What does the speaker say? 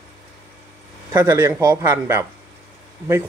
ถ้าจะเลี้ยงเพาะพันธุ์แบบ ไม่